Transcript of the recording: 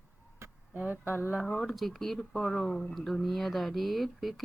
এক আল্লাহর জিকির করো, দুনিয়াদারির ফিকির।